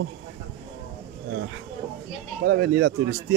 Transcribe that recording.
Para venir a turistear.